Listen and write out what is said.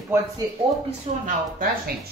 Pode ser opcional, tá, gente?